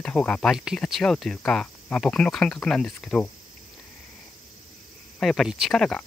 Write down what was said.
た方が馬力が違うというか、まあ、僕の感覚なんですけど、まあ、やっぱり力が。